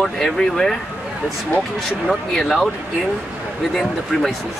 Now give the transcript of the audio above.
Everywhere that smoking should not be allowed within the premises.